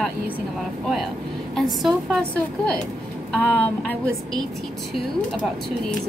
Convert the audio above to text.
Using a lot of oil, and so far so good. I was 82 about 2 days